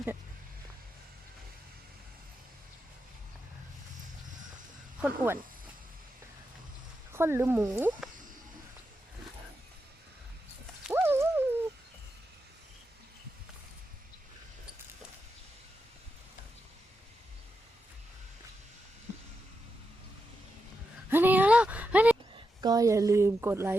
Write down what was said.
คนอ้วน คนหรือหมู อันนี้แล้วอันนี้ก็อย่าลืมกดไลค์